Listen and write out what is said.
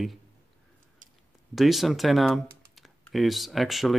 This antenna is actually